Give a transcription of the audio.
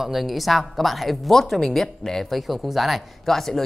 Mọi người nghĩ sao? Các bạn hãy vote cho mình biết để với phân khúc giá này các bạn sẽ lựa.